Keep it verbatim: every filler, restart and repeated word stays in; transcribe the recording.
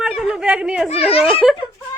জন্য ব্যাগ নিয়ে আসবে।